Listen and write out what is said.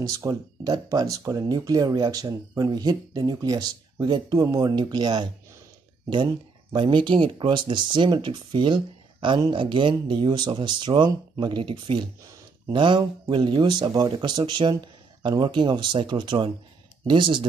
That part is called a nuclear reaction. When we hit the nucleus, we get two or more nuclei. Then by making it cross the same electric field, and again the use of a strong magnetic field. Now we'll use about the construction and working of a cyclotron. This is the